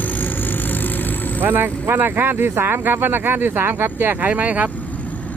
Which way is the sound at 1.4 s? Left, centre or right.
Right.